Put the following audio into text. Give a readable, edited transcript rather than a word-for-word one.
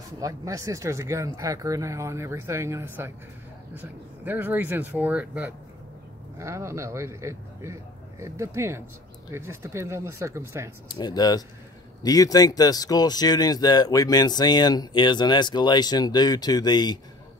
Like my sister's a gun packer now and everything, and it's like there's reasons for it, but I don't know. It depends. It just depends on the circumstances. It does. Do you think the school shootings that we've been seeing is an escalation due to the